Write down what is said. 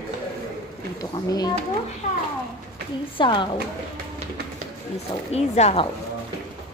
Dito kami. Isaw. Isaw, isaw.